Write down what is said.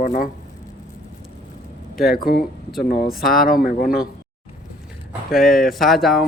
ပေါ့နော်။ ကဲ အခု ကျွန်တော် စားတော့မယ်ပေါ့နော်။ ကဲ စားကြအောင်။